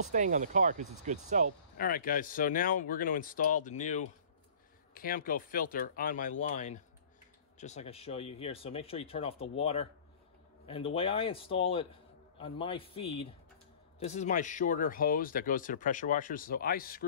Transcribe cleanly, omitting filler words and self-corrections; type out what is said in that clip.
Staying on the car because it's good soap. All right, guys, so now we're gonna install the new Camco filter on my line, just like I show you here. So make sure you turn off the water. And the way I install it on my feed, this is my shorter hose that goes to the pressure washers. So I screw